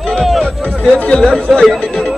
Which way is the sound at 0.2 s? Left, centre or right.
Centre.